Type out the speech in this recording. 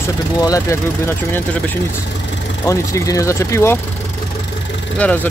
Żeby było lepiej, jak byłby naciągnięty, żeby się o nic nigdzie nie zaczepiło. Zaraz.